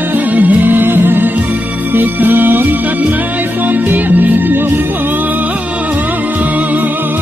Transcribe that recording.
ទេសោមកាត់ណាយពំពាកខ្ញុំផង។